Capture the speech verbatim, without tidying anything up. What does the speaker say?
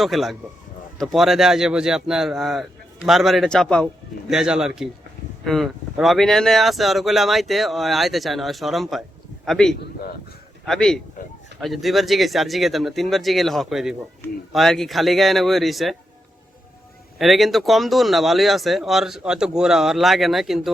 চোখে লাগবে। তো পরে দেখা যাবো যে আপনার আহ, বারবার এটা চাপাও ভেজাল আর কি। হুম, রবিন এনে আছে, আর কইলাম আইতে, ও আইতে চায় না, ওই শরম পায়। আবি আবি ওই যে দুইবার জিগেছি, আর জিগাইতাম না, তিনবার জিগাইলে হক হয়ে দিব। হয় আর কি, খালি গায়ে না বই রইছে। এটা কিন্তু কম দূর না, ভালোই আছে। আর হয়তো গোড়া আর লাগে না কিন্তু।